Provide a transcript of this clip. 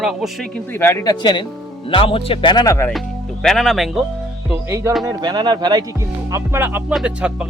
অবশ্যই কিন্তু এই ভ্যারাইটিটা চেনেন, নাম হচ্ছে ব্যানানা ভ্যারাইটি। তো ব্যানানা ম্যাঙ্গো। তো এই ধরনের ব্যানানার ভ্যারাইটি কিন্তু আপনারা আপনাদের ছাদ বাগানে।